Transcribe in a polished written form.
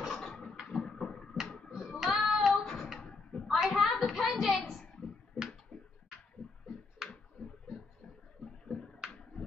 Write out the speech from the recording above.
Hello? I have the pendant!